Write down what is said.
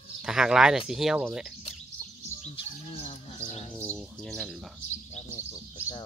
ຖ້າຮາກຫຼາຍນະຊິຫ່ຽວບໍ່ແມ່? ຫ່ຽວ. ໂອ້ ແນວນັ້ນບໍ່? ຕາມແມ່ປູກແຕ່ເກົ່